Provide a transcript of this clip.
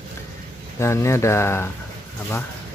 Dan ini ada apa?